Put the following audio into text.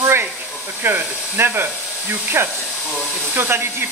Break a curd. Never. You cut. It's totally different.